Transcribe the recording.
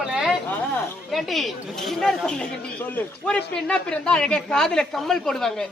ஏண்டி இன்னொரு சந்தேகம்டி. ஒரு பெண்ணா பிறந்தா அழகா காதுல கம்மல் போடுவாங்க.